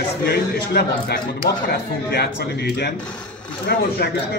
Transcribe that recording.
Fiaim, és lemondták, mondom, akkor át fogunk játszani négyen. És lemondták, és nem.